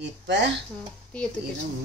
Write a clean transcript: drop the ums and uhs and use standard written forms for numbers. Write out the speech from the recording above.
இப்போ தீயை தூக்கி.